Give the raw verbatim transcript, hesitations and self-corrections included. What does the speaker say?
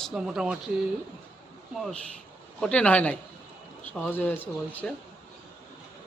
মোটামুটি কঠিন হয় নাই, সহজ হয়েছে বলছে।